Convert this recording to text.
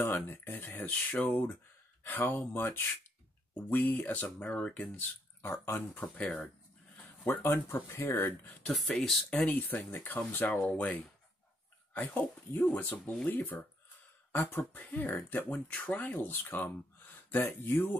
Done, it has showed how much we as Americans are unprepared. We're unprepared to face anything that comes our way. I hope you, as a believer, are prepared that when trials come, that you